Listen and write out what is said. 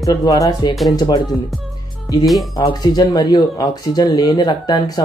ద్వారా స్వీకరించబడుతుంది. ఇది ఆక్సిజన్ మరియు ఆక్సిజన్ లేని రక్తానికి.